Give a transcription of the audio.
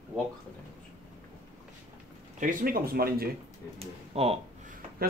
work가 되는 거죠. 되겠습니까? 무슨 말인지? 네.